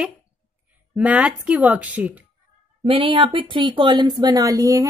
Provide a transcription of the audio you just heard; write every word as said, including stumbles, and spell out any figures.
Maths की worksheet. मैंने यहाँ पे थ्री कॉलम्स बना लिए हैं।